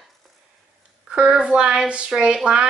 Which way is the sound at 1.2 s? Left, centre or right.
Centre.